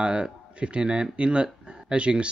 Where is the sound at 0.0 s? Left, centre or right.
Right.